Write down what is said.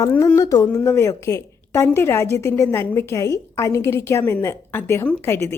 നന്നെന്ന് തോന്നുന്നവയൊക്കെ തന്റെ രാജ്യത്തിന്റെ നന്മയ്ക്കായി അനുകരിക്കാമെന്ന് അദ്ദേഹം കരുതി.